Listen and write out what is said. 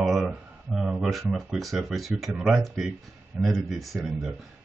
Our version of QuickSurface, you can right click and edit this cylinder.